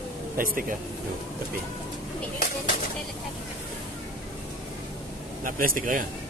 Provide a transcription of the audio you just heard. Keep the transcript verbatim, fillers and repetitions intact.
Plastik ke? Tu, tepi. Nak plastik lah kan?